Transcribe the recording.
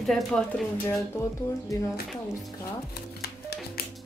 De pătrunjel totuși, din asta uscat.